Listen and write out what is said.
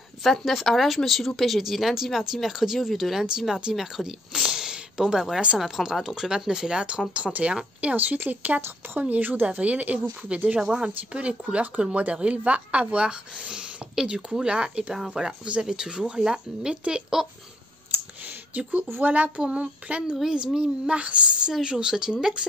29, alors là je me suis loupée, j'ai dit lundi, mardi, mercredi au lieu de lundi, mardi, mercredi. Bon bah voilà, ça m'apprendra. Donc le 29 est là, 30, 31. Et ensuite les 4 premiers jours d'avril. Et vous pouvez déjà voir un petit peu les couleurs que le mois d'avril va avoir. Et du coup là, et ben voilà, vous avez toujours la météo. Du coup, voilà pour mon Plan With Me mars. Je vous souhaite une excellente